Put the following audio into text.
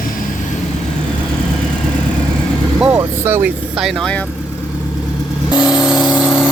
โบเซอร์วิสไซน้อยครับ